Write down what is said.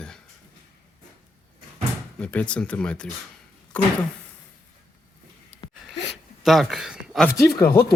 На 5 сантиметрів. Круто. Так, автівка готова.